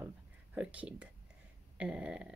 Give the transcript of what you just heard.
Her kid.